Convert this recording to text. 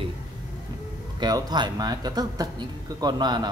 Kéo thoải mái, kéo tất tật những cái con loa nào.